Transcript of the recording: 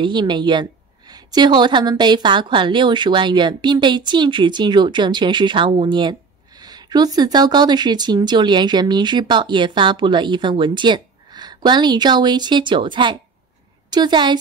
亿美元。最后，他们被罚款60万元，并被禁止进入证券市场5年。如此糟糕的事情，就连人民日报也发布了一份文件，管理赵薇切韭菜。就在。